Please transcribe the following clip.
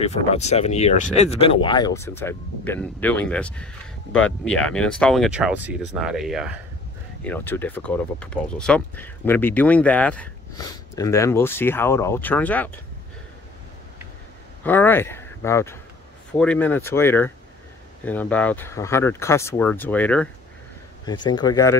For about 7 years. It's been a while since I've been doing this, but yeah, I mean, installing a child seat is not a you know, too difficult of a proposal. So I'm going to be doing that, and then we'll see how it all turns out. All right, about 40 minutes later and about 100 cuss words later, I think we got it.